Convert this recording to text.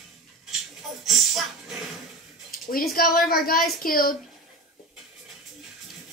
Oh, crap. We just got one of our guys killed.